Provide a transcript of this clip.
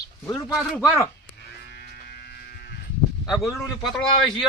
ગોદડું પાથરું, ઉભા રહો. આ ગોદડું પતળો આવે.